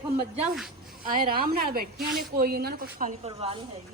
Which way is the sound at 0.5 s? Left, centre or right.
Centre.